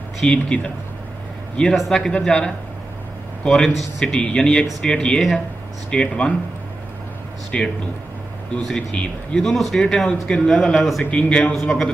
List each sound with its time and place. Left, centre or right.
0.2 s speech: centre
1.9 s speech: centre
7.5 s speech: centre
11.1 s speech: centre